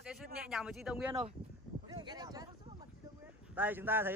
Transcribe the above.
Sẽ sút nhẹ nhàng với chị Tông Nguyên thôi. Đây chúng ta thấy.